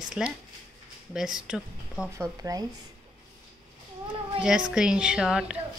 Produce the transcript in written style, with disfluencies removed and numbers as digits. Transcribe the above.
Best offer price. Just screenshot.